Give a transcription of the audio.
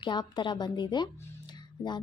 Cap ಥರ ಬಂದಿದೆ. ಅದಾದ.